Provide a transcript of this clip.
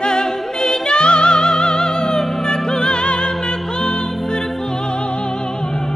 Minha alma clama com fervor.